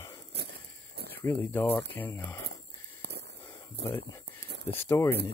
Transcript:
It's really dark, and but the story in the